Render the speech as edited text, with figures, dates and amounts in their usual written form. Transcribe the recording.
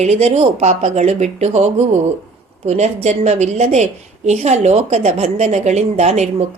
ಕೇಳಿದರೂ ಪಾಪಗಳು ಬಿಟ್ಟು ಹೋಗುವುವು. ಪುನರ್ಜನ್ಮವಿಲ್ಲದೆ ಇಹಲೋಕದ ಬಂಧನಗಳಿಂದ ನಿರ್ಮುಕ್ತ.